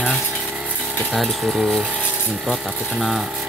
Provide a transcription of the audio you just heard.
Kita disuruh nyemprot tapi kena.